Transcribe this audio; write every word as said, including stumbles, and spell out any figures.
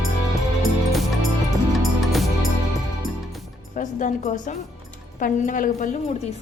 First దానికోసం పండిన వెలగపళ్ళు మూడు తీసుకు.